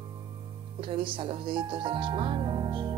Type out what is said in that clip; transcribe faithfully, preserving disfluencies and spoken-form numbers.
Revisa los deditos de las manos.